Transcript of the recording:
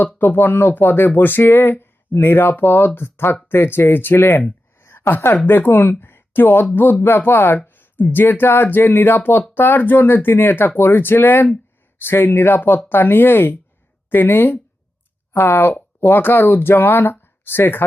গুরুত্বপূর্ণ পদে বসিয়ে নিরাপদ থাকতে চেয়েছিলেন। আর দেখুন কি অদ্ভুত ব্যাপার, যেটা যে নিরাপত্তার জন্য তিনি এটা করেছিলেন, সেই নিরাপত্তা নিয়েই তিনি ওয়াকারুজ্জামান শেখ।